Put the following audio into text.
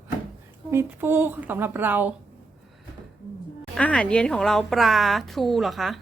มีฟูกสำหรับเรา อาหารเย็นของเราปลาทูเหรอคะ?